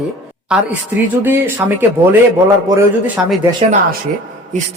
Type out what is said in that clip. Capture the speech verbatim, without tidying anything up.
আর স্ত্রী যদি স্বামীকে বলে, বলার পরেও যদি স্বামী দেশে না আসে, স্ত্রী।